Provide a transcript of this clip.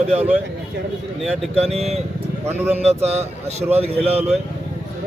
आलोय आणि या ठिकाणी पांडुरंगाचा आशीर्वाद घ्यायला आलोय.